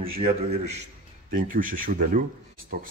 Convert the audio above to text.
Žiedu ir iš 5-6 dalių. Toks.